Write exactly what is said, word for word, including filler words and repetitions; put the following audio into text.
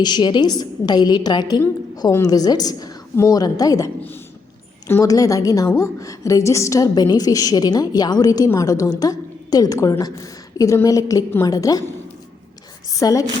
Beneficiaries, daily tracking, home visits, more ಅಂತ ಇದೆ. ಮೊದಲನೇದಾಗಿ ನಾವು ರಿಜಿಸ್ಟರ್ ಬೆನಿಫಿಷಿಯರಿನ ಯಾವ ರೀತಿ ಮಾಡೋದು ಅಂತ ತಿಳಿದುಕೊಳ್ಳೋಣ. ಇದ್ರ ಮೇಲೆ ಕ್ಲಿಕ್ ಮಾಡಿದ್ರೆ ಸೆಲೆಕ್ಟ್.